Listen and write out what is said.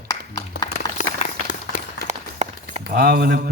ભાવ અને.